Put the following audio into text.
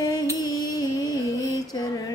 ही चरण।